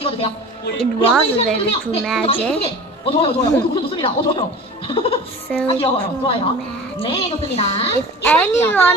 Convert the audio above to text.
It was very cool magic. 어, 좋아요, 좋아요. 그 모션 좋습니다. 어, 좋아요. So 아, 귀여워요. 좋아요. 네, 좋습니다. If anyone